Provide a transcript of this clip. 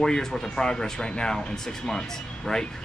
4 years worth of progress right now in 6 months, right?